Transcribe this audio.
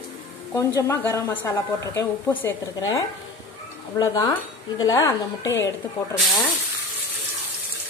கொஞ்சமாக கரம் மசாலா போட்டிருக்கேன், உப்பு சேர்த்துருக்குறேன், அவ்வளோதான். இதில் அந்த முட்டையை எடுத்து போட்டுருங்க.